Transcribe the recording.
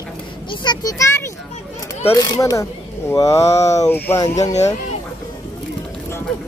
Bisa ditarik. Tarik gimana? Wow, panjang ya.